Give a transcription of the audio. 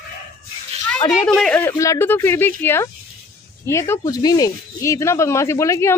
और ये तो मैं लड्डू तो फिर भी किया, ये तो कुछ भी नहीं, ये इतना बदमाशी बोले कि हम।